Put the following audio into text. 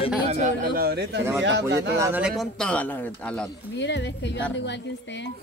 A la Dorita ni habla nada, dándole con toda la. Mire, ves que yo ando igual que usted.